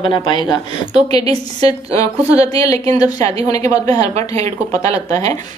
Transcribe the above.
बना पाएगा। तो केडी इससे खुश हो जाती है, लेकिन जब शादी होने के बाद भी हर्बर्ट हेड को पता लगता है।